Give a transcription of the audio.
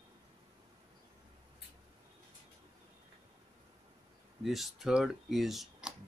This third is.